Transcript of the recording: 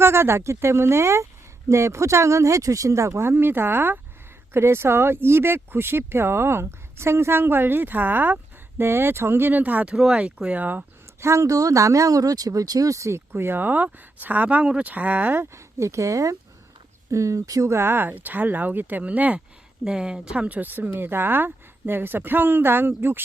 허가가 났기 때문에 네, 포장은 해 주신다고 합니다. 그래서 290평 생산관리 다, 네, 전기는 다 들어와 있고요. 향도 남향으로 집을 지을 수 있고요. 사방으로 잘 이렇게 view가 잘 나오기 때문에 네, 참 좋습니다. 네, 그래서 평당